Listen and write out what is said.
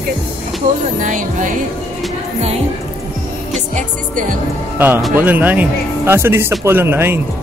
Apollo 9, right? 9? Because X is 10. Ah, Apollo 9. Ah, so this is Apollo 9.